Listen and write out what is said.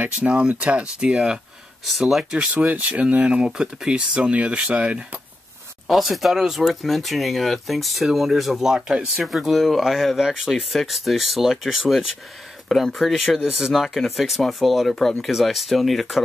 Next, now I'm attach the selector switch, and then I'm going to put the pieces on the other side. Also thought it was worth mentioning, thanks to the wonders of Loctite Superglue, I have actually fixed the selector switch, but I'm pretty sure this is not going to fix my full auto problem because I still need to cut